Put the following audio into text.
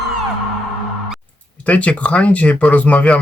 Witajcie kochani, dzisiaj porozmawiamy.